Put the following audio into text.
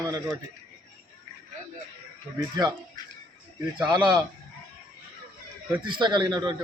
అయినటువంటి విద్య ఇది చాలా ప్రతిష్ట కలిగినటువంటి.